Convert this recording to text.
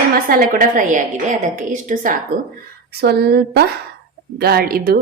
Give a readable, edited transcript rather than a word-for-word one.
ಮಸಾಲೆ ಕೂಡ ಫ್ರೈ ಆಗಿದೆ, ಅದಕ್ಕೆ ಇಷ್ಟು ಸಾಕು. ಸ್ವಲ್ಪ ಗಾಳಿ ಇದು.